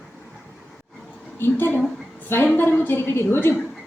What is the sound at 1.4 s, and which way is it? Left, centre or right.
A woman's voice, left.